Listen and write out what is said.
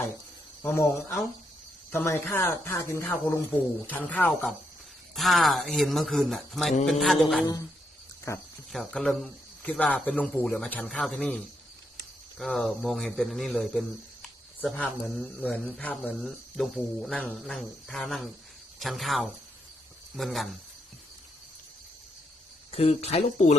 มามองเอ้า ทำไมท่ากินข้าวของหลวงปู่ฉันข้าวกับ ท่าเห็นเมื่อคืนน่ะทำไมเป็นท่าเดียวกัน ครับ ครับก็เริ่มคิดว่าเป็นหลวงปู่เลยมาฉันข้าวที่นี่ ก็มองเห็นเป็นอันนี้เลยเป็น สภาพเหมือนภาพเหมือนหลวงปู่นั่งท่านั่งฉันข้าว เหมือนกัน คือคล้ายหลวงปู่